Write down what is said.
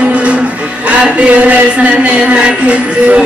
I feel there's nothing I can do.